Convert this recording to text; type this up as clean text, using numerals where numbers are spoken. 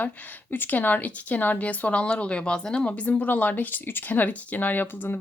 Üç kenar, iki kenar diye soranlar oluyor bazen ama bizim buralarda hiç üç kenar, iki kenar yapıldığını